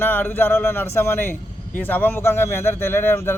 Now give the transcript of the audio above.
అడుగుజాడల్లో నడసామని ఈ సభాముఖంగా మీ అందరికీ తెలియజేయడం జరుగుతుంది.